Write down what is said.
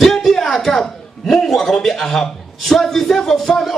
Dieu dit à Achab, Mungu akamwambia Ahabu, choisissez vos femmes.